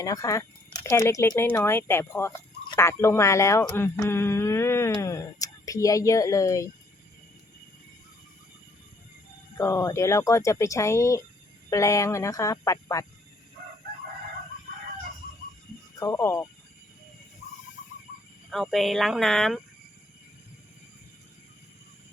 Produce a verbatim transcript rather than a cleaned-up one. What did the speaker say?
นะคะ แค่เล็กๆน้อยๆแต่พอตัดลงมาแล้ว อือหือ เพี้ยเยอะเลย ก็เดี๋ยวเราก็จะไปใช้แปรงนะคะ ปัดปัด เขาออก เอาไปล้างน้ำ